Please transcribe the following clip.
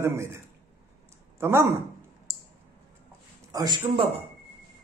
Mıydı? Tamam mı? Aşkın baba.